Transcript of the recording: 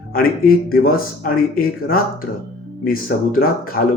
आणि एक दिवस आणि एक रात्र मी समुद्रात घालवली.